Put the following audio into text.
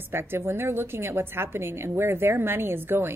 Perspective, when they're looking at what's happening and where their money is going.